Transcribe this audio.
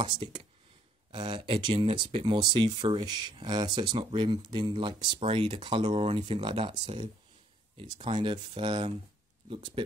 Plastic edging that's a bit more see-through-ish, so it's not really been like sprayed a colour or anything like that, so it's kind of looks a bit